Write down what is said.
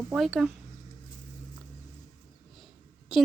Пайка.